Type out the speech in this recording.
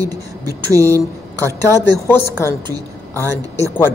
Between Qatar, the host country, and Ecuador.